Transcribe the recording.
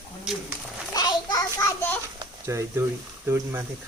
જય ધૂળ ધૂળમાંથી.